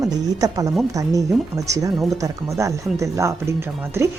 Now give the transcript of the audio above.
அந்த ஈத்தப்பழமும் தண்ணியும் வச்சு தான் நோன்பு திறக்கும் போது அல்ஹம்துலில்லாஹ் அப்படின்ற மாதிரி.